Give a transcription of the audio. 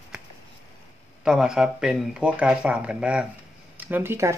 ต่อมาครับเป็นพวกการ์ดฟาร์มกันบ้าง เริ่มที่การ์ด